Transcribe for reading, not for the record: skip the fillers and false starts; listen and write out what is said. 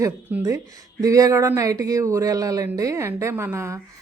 చెప్తుంది. దివ్య కూడా నైట్కి ఊరు వెళ్ళాలండి. అంటే మన